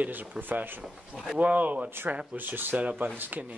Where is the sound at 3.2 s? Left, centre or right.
Right.